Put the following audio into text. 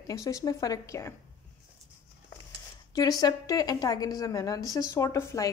हैं। सो इसमें फ़र्क क्या है? जो रिसेप्टर एंटागनिज्म है ना, this is sort of like